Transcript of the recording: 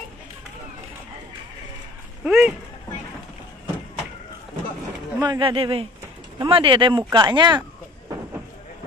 Wih. Nama gak dia be? Nama dia ada mukanya.